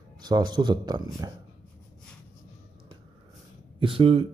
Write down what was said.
797। इस।